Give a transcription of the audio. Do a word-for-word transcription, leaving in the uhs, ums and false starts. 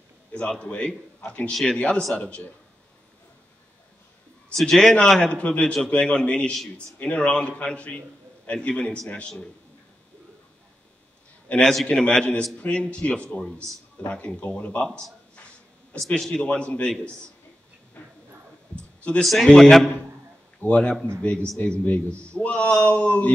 is out of the way, I can share the other side of Jay. So Jay and I had the privilege of going on many shoots in and around the country and even internationally. And as you can imagine, there's plenty of stories that I can go on about, especially the ones in Vegas. So they say what happened. What happens in Vegas stays in Vegas. Well,